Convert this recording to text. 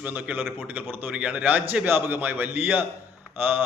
എന്നൊക്കെയുള്ള റിപ്പോർട്ടുകൾ പുറത്തു വരികയാണ്. രാജ്യവ്യാപകമായി വലിയ